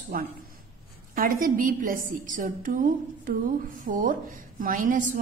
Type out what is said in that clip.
1. அடுத்து B plus C. So 2 2 4 minus.